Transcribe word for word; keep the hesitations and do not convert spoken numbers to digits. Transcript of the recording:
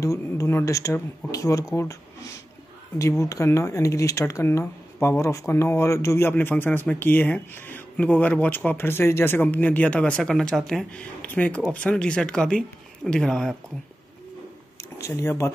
Do not disturb, Q R code, reboot करना यानी कि रीस्टार्ट करना, पावर ऑफ करना, और जो भी आपने फंक्शन इसमें किए हैं उनको अगर वॉच को आप फिर से जैसे कंपनी ने दिया था वैसा करना चाहते हैं तो उसमें एक ऑप्शन रीसेट का भी दिख रहा है आपको। चलिए अब बात।